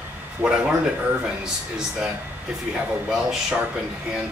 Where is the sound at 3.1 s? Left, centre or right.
Centre.